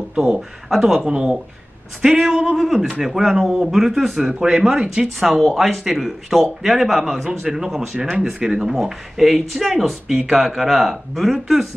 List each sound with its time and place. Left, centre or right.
0.1 s speech: right
0.7 s speech: centre
0.9 s speech: centre